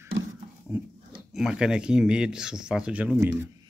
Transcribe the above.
Uma canequinha e meia de sulfato de alumínio.